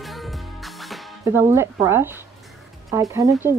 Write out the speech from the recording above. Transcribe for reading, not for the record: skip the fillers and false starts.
With a lip brush, I kind of just